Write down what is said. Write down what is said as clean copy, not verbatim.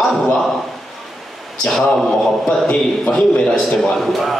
हुआ, जहां मोहब्बत थी वहीं मेरा इस्तेमाल हुआ।